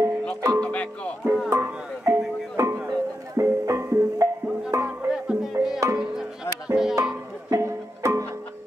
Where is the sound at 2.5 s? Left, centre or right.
Right.